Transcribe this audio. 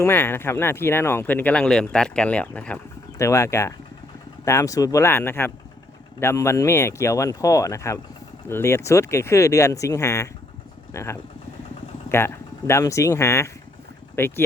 มานะครับ หน้าพี่หน้าน้องเพิ่นกำลังเริ่มตัดกันแล้วนะครับ แต่ว่ากะ ตามสูตรโบราณนะครับ ดำวันแม่เกี่ยววันพ่อนะครับเลทสุดก็คือเดือนสิงหา นะครับ กะดำสิงหา ไปเกี่ยว